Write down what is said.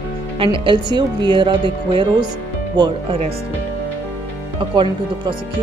and Elcio Vieira de Queiroz were arrested. According to the prosecution,